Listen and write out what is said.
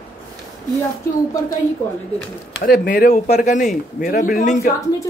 ये आपके ऊपर का ही कॉल है, देखिए। अरे मेरे ऊपर का नहीं, मेरा बिल्डिंग का। साथ में।